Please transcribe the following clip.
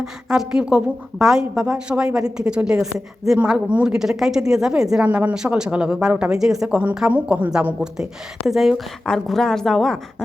আর কি কব, ভাই বাবা সবাই বাড়ির থেকে চলে গেছে, যে মার মুরগিটারে কাইটে দিয়ে যাবে, যে রান্না বান্না সকাল সকাল হবে, 12টা বেজে গেছে, কখন খামু কখন যামু করতে। তো যাই হোক, আর ঘোরা আর যাওয়া।